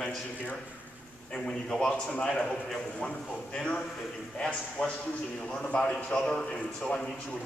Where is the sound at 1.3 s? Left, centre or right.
Centre.